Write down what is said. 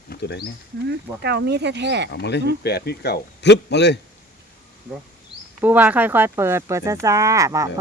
ตัวใดเนี่ย เก่ามีแท้ เอามาเลย มีแปดมีเก้า พลึบมาเลย ปูว่าค่อยๆเปิด เปิดซ่าๆบอก